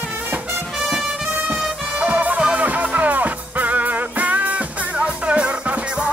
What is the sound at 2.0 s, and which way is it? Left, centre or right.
Music, right.